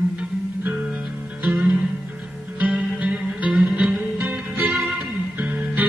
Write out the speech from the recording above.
(no speech)